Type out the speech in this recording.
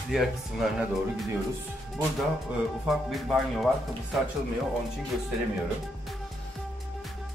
Diğer kısımlarına doğru gidiyoruz. Burada ufak bir banyo var. Kapısı açılmıyor. Onun için gösteremiyorum.